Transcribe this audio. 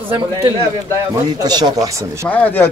زي ما قلت لك. ما هي الكشاطه أحسن شيء عادي.